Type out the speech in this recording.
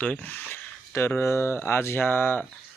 तर आज ह्या.